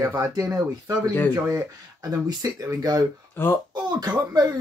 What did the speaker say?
Have our dinner, we thoroughly enjoy it, and then we sit there and go, oh, I can't move.